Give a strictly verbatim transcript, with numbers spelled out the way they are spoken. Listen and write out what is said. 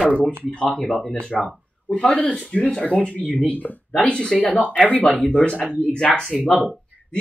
We're going to be talking about in this round. We tell you that the students are going to be unique. That is to say that not everybody learns at the exact same level.